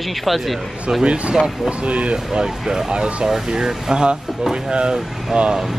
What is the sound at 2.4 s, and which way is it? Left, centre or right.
Speech, centre.